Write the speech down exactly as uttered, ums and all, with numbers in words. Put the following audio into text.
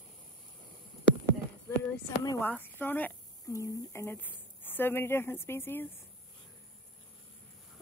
There's literally so many wasps on it, and, and it's so many different species.